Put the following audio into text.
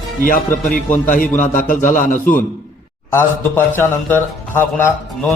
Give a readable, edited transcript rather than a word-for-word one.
या प्रकरणी कोणताही गुन्हा दाखल झाला नसून आज दुपारच्या नंतर हा गुन्हा नोंद.